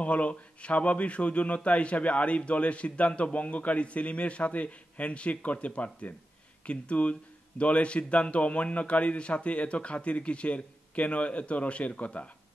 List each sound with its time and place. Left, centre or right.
0.0 s a man's voice: left